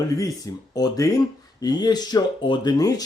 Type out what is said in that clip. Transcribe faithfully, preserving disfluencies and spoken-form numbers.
нуль вісім один і є що одиничка.